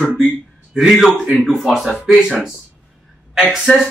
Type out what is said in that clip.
Should be relooked into for such patients. Access